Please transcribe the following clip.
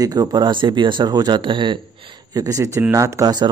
के ऊपर आसे भी असर हो जाता है या किसी जिन्नात का असर।